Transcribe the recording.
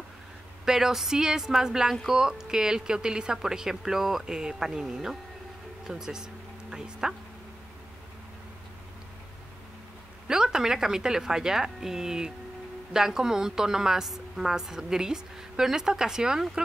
Pero sí es más blanco que el que utiliza, por ejemplo, Panini, ¿no? Entonces, ahí está. Luego también a Kamite le falla y dan como un tono más gris. Pero en esta ocasión creo